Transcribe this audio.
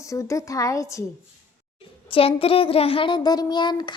શુદ્ધ થાય છે. ચંદ્રગ્રહણ દરમિયાન.